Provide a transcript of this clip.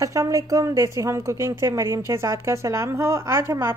अस्सलाम वालेकुम, देसी होम कुकिंग से मरियम शहजाद का सलाम हो। आज हम।